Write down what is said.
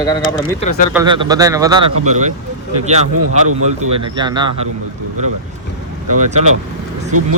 કારણ કે આપણા મિત્ર સર્કલ છે તો બધાને વધારે ખબર હોય કે ક્યાં હું સારું મળતું હોય ને ક્યાં ના સારું મળતું હોય, બરોબર. તો હવે ચલો, શુભ.